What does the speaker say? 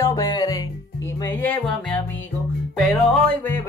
Beberé y me llevo a mi amigo, pero hoy beberé.